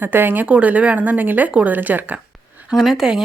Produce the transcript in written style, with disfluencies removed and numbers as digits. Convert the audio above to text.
തേങ്ങ കൂടുതൽ വേണമെന്നുണ്ടെങ്കിൽ കൂടുതലും ചേർക്കാം. അങ്ങനെ തേങ്ങ.